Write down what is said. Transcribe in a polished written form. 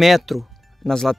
Metro nas laterais.